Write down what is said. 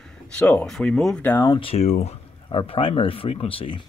So if we move down to our primary frequency,